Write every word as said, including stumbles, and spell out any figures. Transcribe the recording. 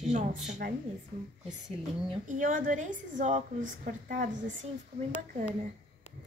Nossa, vai mesmo. Com esse linho. E eu adorei esses óculos cortados assim, ficou bem bacana.